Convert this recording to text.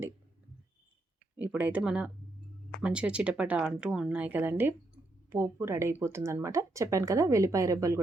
ఇప్పుడైతే మన మంచిగా చిటపట అంటూ ఉన్నాయి కదండి, పోపు రెడీ అయిపోతుంది అనమాట. చెప్పాను కదా వెల్లిపాయ రెబ్బలు.